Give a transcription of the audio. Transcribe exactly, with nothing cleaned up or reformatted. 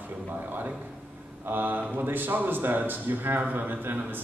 Archaeobiotic. Uh, what they saw was that you have a Methanomyces.